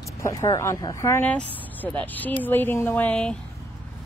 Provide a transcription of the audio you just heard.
Let's put her on her harness so that she's leading the way.